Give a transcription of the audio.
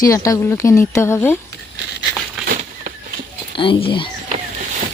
ডাঁটাগুলোকে নিতে হবে। এই যে।